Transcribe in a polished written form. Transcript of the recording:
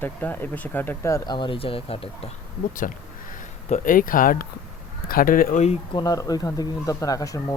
একটা, এই পাশে খাট একটা, আর আমার এই জায়গায় খাট একটা, বুঝছেন? তো এই খাটের ওই কোনার ওইখান থেকে কিন্তু আপনার আকাশের।